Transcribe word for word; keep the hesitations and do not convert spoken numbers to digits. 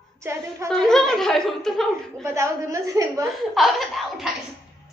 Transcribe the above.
चाहे तो उठा। हम ना उठाए, हम तो ना उठाए। बताओ दोनों से बा। अब ना उठाए।